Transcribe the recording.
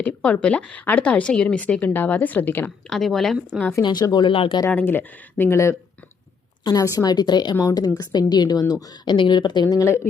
കുഴപ്പമില്ല, അടുത്ത ആഴ്ച ഈ ഒരു മിസ്റ്റേക്ക് ഉണ്ടാവാതെ ശ്രദ്ധിക്കണം. അതേപോലെ ഫിനാൻഷ്യൽ ഗോളുള്ള ആൾക്കാരാണെങ്കിൽ നിങ്ങൾ അനാവശ്യമായിട്ട് ഇത്രയും എമൗണ്ട് നിങ്ങൾക്ക് സ്പെൻഡ് ചെയ്യേണ്ടി വന്നു, എന്തെങ്കിലും ഒരു പ്രത്യേകം നിങ്ങൾ.